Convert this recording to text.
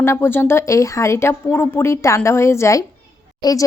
না পর্যন্ত এই হাঁড়িটা পুরোপুরি ঠান্ডা হয়ে যায়। এই যে।